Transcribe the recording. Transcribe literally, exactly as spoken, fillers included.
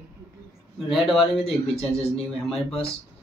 Red वाले में तो एक भी चेंजेस नहीं हुए हमारे पास।